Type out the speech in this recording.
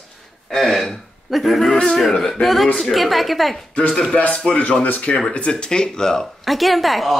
And Bamboo is scared of it. Bamboo is scared of it. Get back, get back. There's the best footage on this camera. It's a tape though. I get him back.